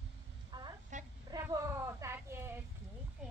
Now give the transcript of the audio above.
Alarm? Tak. Brawo, tak jest, pięknie.